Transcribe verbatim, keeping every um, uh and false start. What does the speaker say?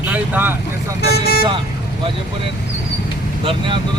सकाळी दहा ते संध्याकाळी सहा वाजेपर्यंत धरणे आंदोलन.